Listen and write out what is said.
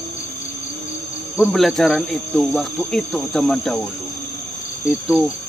Pembelajaran itu waktu itu zaman dahulu itu.